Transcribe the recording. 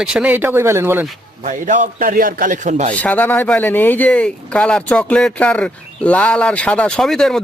কালেকশনে এটা কই পেলেন বলেন? ভাই, এটাও একটা রেয়ার কালেকশন ভাই। সাদা না হয় পাইলেন, এই যে কালার চকলেট আর লাল আর সাদা সবই তো এর মধ্যে।